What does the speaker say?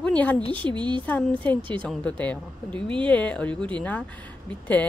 화분이 한 22, 3cm 정도 돼요. 근데 위에 얼굴이나 밑에.